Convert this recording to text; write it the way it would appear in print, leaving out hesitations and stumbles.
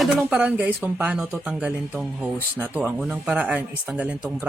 Dalawang paraan guys kung paano to tanggalin tong hose na to. Ang unang paraan is tanggalin tong